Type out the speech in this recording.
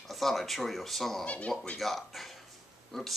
I thought I'd show you some of what we got. Let's